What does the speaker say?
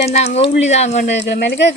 நாங்கள் உள்ளி தாங்க இருக்கிற மாதிரி.